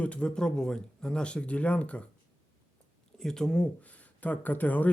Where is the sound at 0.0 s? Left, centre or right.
Centre.